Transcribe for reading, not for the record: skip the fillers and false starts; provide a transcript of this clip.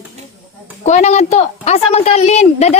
Kuha na nga to. Asa man ka, Lin? Dada.